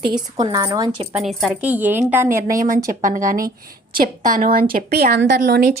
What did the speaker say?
తీసుకున్నాను అని చెప్పనేసరికి ఏంటా నిర్ణయం అని చెప్పాను కానీ చెప్తాను అని చెప్పి అందరిలోనే.